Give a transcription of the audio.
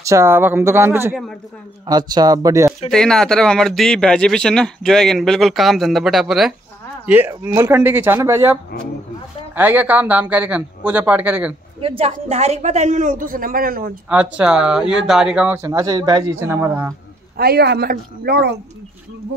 अच्छा, वखम दुकान भी। अच्छा बढ़िया। तेना तरफ हमारे दी भैजी भी छन जो है बिल्कुल काम धंधा बटा पर है। ये मुलखंडी की छन भैजी आप आ गया काम धाम करे पूजा पाठ करे। धारी पता नहीं दूसरे नंबर। अच्छा ये धारी गाँव छन। अच्छा ये भैजी छन हमारा। हाँ आयो हमार लड़ो।